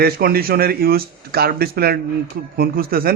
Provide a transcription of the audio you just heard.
Fresh কন্ডিশনের use curve display phone খুঁজতেছেন।